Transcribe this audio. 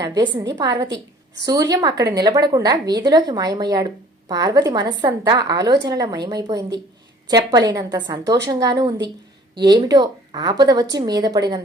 నవ్వేసింది పార్వతి. సూర్యం అక్కడ నిలబడకుండా వీధిలోకి మాయమయ్యాడు. పార్వతి మనస్సంతా ఆలోచనల మయమైపోయింది. చెప్పలేనంత సంతోషంగానూ ఉంది. ఏమిటో ఆపద వచ్చి మీద పడినంత.